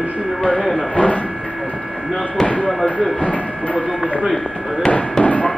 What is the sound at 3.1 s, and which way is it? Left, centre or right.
Speech, left.